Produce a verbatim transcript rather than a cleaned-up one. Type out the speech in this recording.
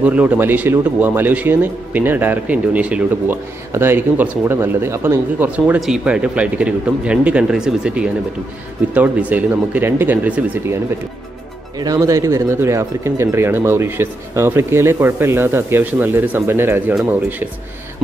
സിംഗപ്പൂരിലോട്ട്, മലേഷ്യയിലോട്ട് പോവാം. മലേഷ്യയിൽ നിന്ന് പിന്നെ ഡയറക്റ്റ് ഇന്തോനേഷ്യയിലോട്ട് പോവാം. അതായിരിക്കും കുറച്ചും കൂടെ നല്ലത്. അപ്പോൾ നിങ്ങൾക്ക് കുറച്ചും കൂടെ ചീപ്പായിട്ട് ഫ്ലൈറ്റ് ടിക്കറ്റ് കിട്ടും. രണ്ട് കൺട്രീസ് വിസിറ്റ് ചെയ്യാനും പറ്റും. വിത്തൗട്ട് വിസയിൽ നമുക്ക് രണ്ട് കൺട്രീസ് വിസിറ്റ് ചെയ്യാനും പറ്റും. ഏഴാമതായിട്ട് വരുന്നത് ഒരു ആഫ്രിക്കൻ കൺട്രിയാണ് മൗറീഷ്യസ്. ആഫ്രിക്കയിലെ കുഴപ്പമില്ലാത്ത അത്യാവശ്യം നല്ലൊരു സമ്പന്ന രാജ്യമാണ് മൗറീഷ്യസ്.